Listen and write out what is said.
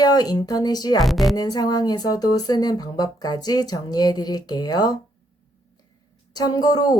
인터넷이 안 되는 상황에서도 쓰는 방법까지 정리해 드릴게요. 참고로.